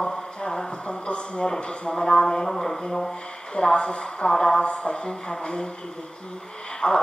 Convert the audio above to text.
V tomto směru, to znamená nejenom rodinu, která se skládá z tatínka, maminky, dětí, ale